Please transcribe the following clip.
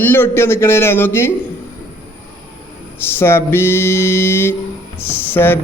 ഒട്ടിയാ നിൽക്കണേലേ നോക്കി. സബീ.